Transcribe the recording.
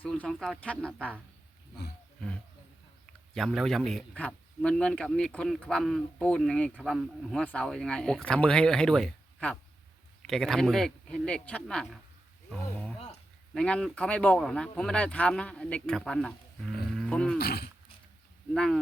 029ชัดนะตา อืมย้ำแล้วย้ำอีก ครับเหมือนกับมีคนคว่ำปูนอย่างงี้คว่ำหัวเสายังไง โอ้ทำมือให้ด้วย ครับ แกก็ทำมือ เห็นเลขชัดมากครับ อ๋อ ไม่งั้นเขาไม่บอกหรอกนะผมไม่ได้ทำนะเด็กมันฝันนะ อื ผมนั่ง